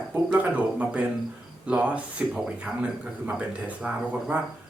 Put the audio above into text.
ปุ๊บแล้วกระโดดมาเป็นล้อ 16 อีกครั้งหนึ่งก็คือมาเป็นเทสลาปรากฏว่า